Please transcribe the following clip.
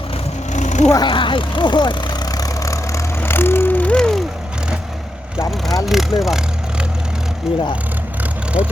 ว้ายโอ้ย จำผ่านลิฟต์เลยว่ะ นี่แหละ เขา